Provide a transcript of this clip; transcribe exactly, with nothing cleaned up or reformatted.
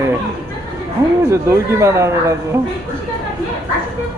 아유, 저 놀기만 하느라고.